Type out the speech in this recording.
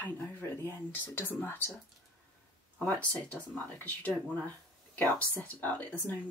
Paint over it at the end, so it doesn't matter. I like to say it doesn't matter because you don't want to get upset about it. There's no